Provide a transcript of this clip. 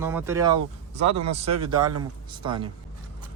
Матеріалу. Ззаду у нас все в ідеальному стані.